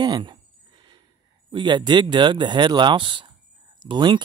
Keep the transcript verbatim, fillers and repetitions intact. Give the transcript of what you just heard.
In. We got Dig Dug, the head louse, Blink.